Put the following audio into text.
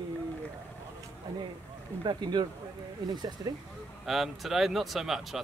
Any impact in your innings yesterday? Today, not so much. I